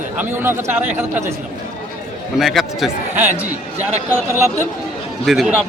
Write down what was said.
আমি ওনার কাছে আর 1000 টাকা চাইছিলাম। মানে 71 চাইছে? হ্যাঁ জি, যে আর 1000 টাকা লাভ দেন। দিয়ে দিব। ওটা।